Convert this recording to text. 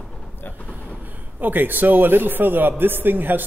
Yeah. Okay, so a little further up, this thing has